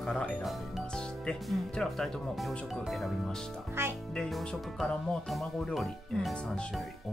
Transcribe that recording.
から選べまして、こちら2人とも洋食選びました。はい。で、洋食からも卵料理、3種類。